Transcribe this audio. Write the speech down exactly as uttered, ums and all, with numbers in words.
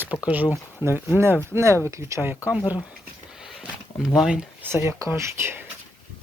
Покажу. Не, не, не виключає камеру. Онлайн, все як кажуть.